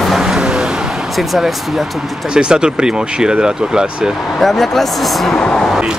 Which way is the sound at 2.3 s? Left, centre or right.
Centre.